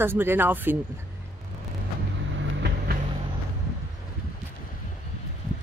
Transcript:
Dass wir den auch finden.